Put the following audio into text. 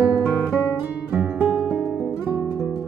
(no speech)